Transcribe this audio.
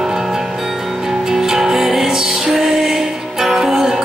Headed straight for the